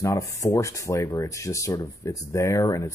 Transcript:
Not a forced flavor. It's just sort of, it's there and it's